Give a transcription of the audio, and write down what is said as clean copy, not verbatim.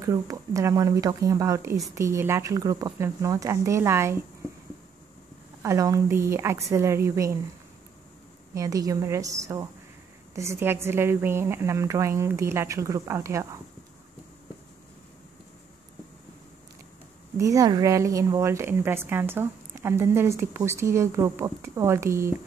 Group that I'm going to be talking about is the lateral group of lymph nodes, and they lie along the axillary vein near the humerus. So this is the axillary vein, and I'm drawing the lateral group out here. These are rarely involved in breast cancer. And then there is the posterior group or the